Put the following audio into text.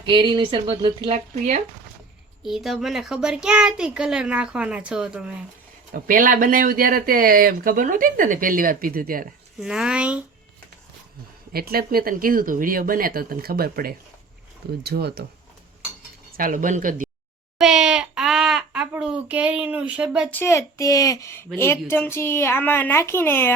કેરીનું શરબત નથી લાગતું યાર? એ તો મને ખબર ક્યાં હતી કલર નાખવાના છો તમે. તો પેલા બનાવ્યું ત્યારે તે એમ ખબર નહોતી ને તને, પહેલી વાર પીધું ત્યારે? નહીં. એટલે જ મેં તને કીધું તું, વિડીયો બને તો તને ખબર પડે, તું જો તો. ચાલો, બંધ કરી દે. હવે આ આપણું કેરીનું શરબત છે તે એક બની ગયું છે. ચમચી આમાં નાખીને.